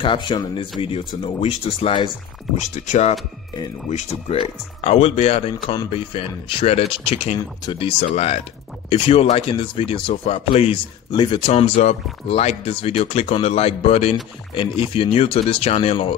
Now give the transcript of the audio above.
Caption in this video to know which to slice, which to chop, and which to grate. I will be adding corned beef and shredded chicken to this salad. If you're liking this video so far, please leave a thumbs up, like this video, click on the like button, and if you're new to this channel or